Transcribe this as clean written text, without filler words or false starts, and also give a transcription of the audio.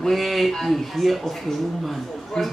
Where you hear of a woman who's